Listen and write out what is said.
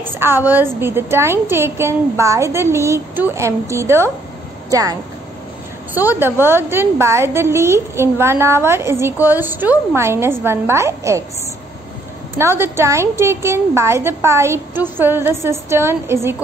X hours be the time taken by the leak to empty the tank. So the work done by the leak in 1 hour is equals to minus 1 by x. Now the time taken by the pipe to fill the cistern is equal